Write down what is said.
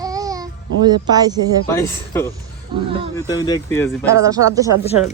ওই যে পাইছে। পাইছো? এই তো আমি দেখতে আছি। দাঁড়া দাঁড়া, সরাব দে, সরাব দে, সরাব।